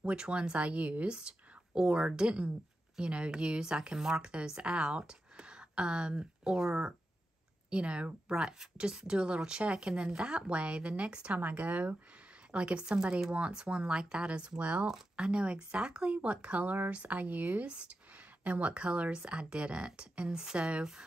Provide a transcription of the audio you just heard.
which ones I used or didn't, you know, use. I can mark those out, or, you know, right, just do a little check. And then that way, the next time I go, like if somebody wants one like that as well, I know exactly what colors I used and what colors I didn't. And so